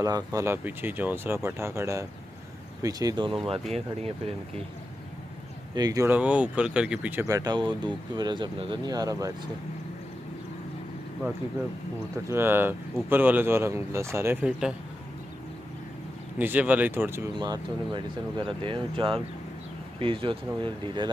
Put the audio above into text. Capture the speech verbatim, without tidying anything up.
आँख वाला, पीछे ही जौनसरा पट्ठा खड़ा है, पीछे ही दोनों मादियाँ खड़ी हैं। फिर इनकी एक जोड़ा वो ऊपर करके पीछे बैठा, वो धूप की वजह से अब नज़र नहीं आ रहा बाहर से। बाकी का कबूतर जो है ऊपर वाले तो अल्हम्दुलिल्लाह सारे फिट हैं, नीचे वाले ही थोड़े से बीमार थे, उन्हें मेडिसिन वगैरह दे। चार पीस जो थे ना मुझे ढीले।